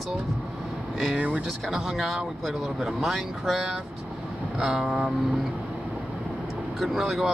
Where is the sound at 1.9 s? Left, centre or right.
Centre.